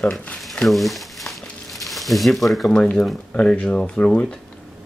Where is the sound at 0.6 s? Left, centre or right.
Centre.